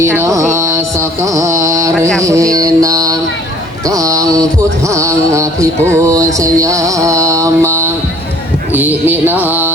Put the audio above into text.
นา สักกาเรนะ ตัง พุทธัง อภิปูชยามะ อิมินา